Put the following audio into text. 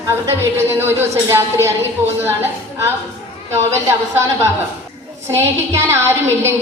അവരുടെ വീട്ടിൽ നിന്ന് ഒരു ദിവസം രാത്രി ഇറങ്ങിപ്പോകുന്നതാണ് ആ നോവലിന്റെ അവസാന ഭാഗം. സ്നേഹിക്കാൻ ആരുമില്ലെങ്കിൽ.